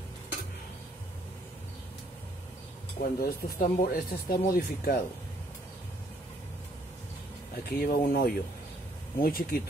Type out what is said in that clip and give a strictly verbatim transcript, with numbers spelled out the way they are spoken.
Cuando esto está, este está modificado, aquí lleva un hoyo muy chiquito.